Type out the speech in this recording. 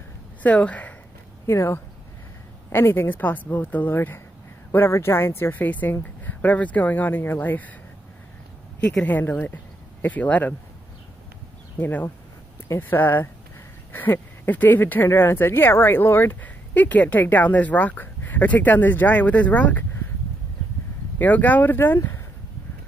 So, you know, anything is possible with the Lord. Whatever giants you're facing, whatever's going on in your life, He can handle it if you let Him. You know, if David turned around and said, yeah, right, Lord, you can't take down this rock or take down this giant with this rock. You know what God would have done?